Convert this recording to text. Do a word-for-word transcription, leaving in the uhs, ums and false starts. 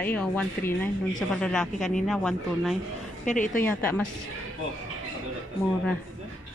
Ay, oh, one three nine. Doon sa malalaki kanina, one two nine. Pero ito yata mas mura.